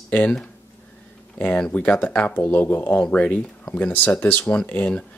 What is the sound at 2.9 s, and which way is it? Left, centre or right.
Speech, centre.